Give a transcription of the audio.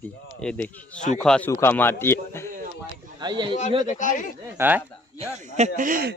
ये देखिए सूखा सूखा माटी है।